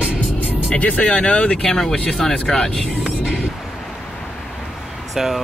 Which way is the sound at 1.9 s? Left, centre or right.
Left.